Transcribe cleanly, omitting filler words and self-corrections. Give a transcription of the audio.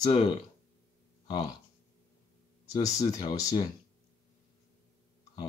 这四条线。